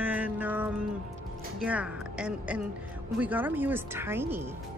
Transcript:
And yeah, and when we got him, he was tiny.